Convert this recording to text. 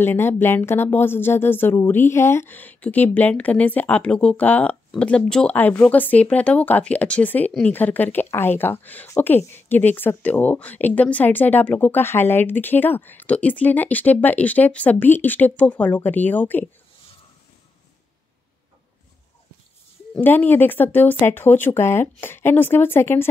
लेना है। ब्लेंड करना बहुत ज़्यादा ज़रूरी है क्योंकि ब्लेंड करने से आप लोगों का मतलब जो आईब्रो का शेप रहता है वो काफ़ी अच्छे से निखर करके आएगा। ओके, ये देख सकते हो एकदम साइड साइड आप लोगों का हाईलाइट दिखेगा, तो इसलिए ना step by step सभी स्टेप को फॉलो करिएगा। ओके, then ये देख सकते हो सेट हो चुका है। एंड उसके बाद सेकंड।